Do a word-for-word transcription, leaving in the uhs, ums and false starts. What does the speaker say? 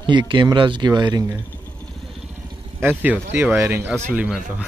ये कैमराज की वायरिंग है, ऐसी होती है वायरिंग असली में तो।